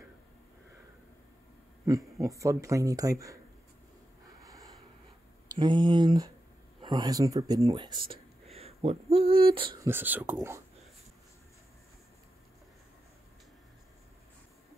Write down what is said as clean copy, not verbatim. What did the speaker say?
Well, floodplainy type. And Horizon Forbidden West. What? This is so cool.